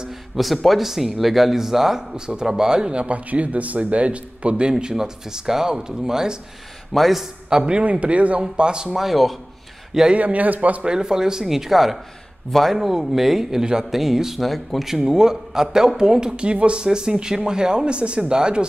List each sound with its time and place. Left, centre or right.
0.4 s speech: centre; by 3.2 s right
3.3 s a man's voice: right; by 6.3 s centre
6.9 s speech: centre
7.4 s speech: centre
7.7 s speech: right
8.4 s a man's voice: right
8.9 s speech: centre
10.1 s speech: right
10.9 s speech: centre
15.0 s a man's voice: centre